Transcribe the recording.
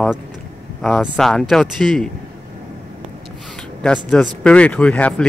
ศาลเจ้าที่ That's the spirit who have.